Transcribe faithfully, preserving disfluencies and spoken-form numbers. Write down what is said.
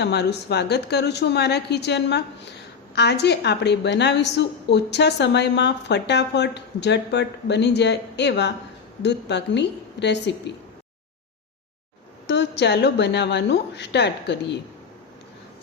તમારું સ્વાગત કરું છું મારા કિચનમાં. આજે આપણે બનાવીશું ઓછા સમયમાં ફટાફટ ઝટપટ બની જાય એવા દૂધપાકની રેસીપી. તો ચાલો બનાવવાનું સ્ટાર્ટ કરીએ.